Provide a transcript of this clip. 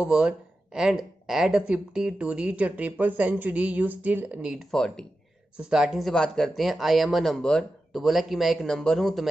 Over and add a 50 to reach a triple century, you still need 40. So starting से बात करते हैं। I am a number, तो बोला कि मैं एक नंबर हूँ, तो।